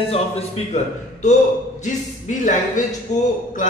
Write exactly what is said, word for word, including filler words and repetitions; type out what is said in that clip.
Of speaker. तो जिस भी लैंग्वेज को।